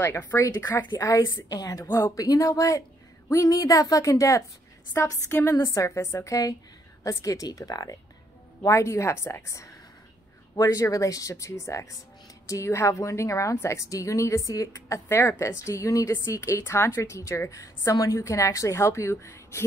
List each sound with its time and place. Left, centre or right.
0.0 s a woman's voice: left
0.9 s speech: left
1.9 s a woman's voice: left
2.1 s a woman's voice: left
8.6 s a woman's voice: left